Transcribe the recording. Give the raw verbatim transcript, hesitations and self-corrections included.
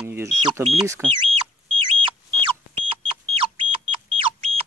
Не вижу, что-то близко.